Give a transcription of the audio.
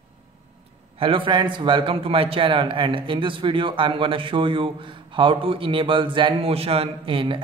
Hello friends, welcome to my channel, and in this video I'm gonna show you how to enable ZenMotion in